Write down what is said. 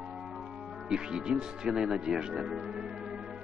Их единственная надежда.